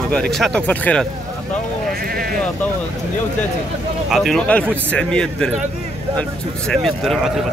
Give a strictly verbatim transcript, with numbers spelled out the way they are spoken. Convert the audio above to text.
بارك. شحال عطاوك في هاد الخير هذا؟ عطاو عطاو ثمانية وثلاثين. عطينو ألف وتسعمية درهم، ألف وتسعمية درهم عطينو.